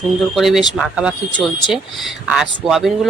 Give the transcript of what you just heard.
সুন্দর করে বেশ মাখামাখি চলছে। আর সোয়াবিনগুলো।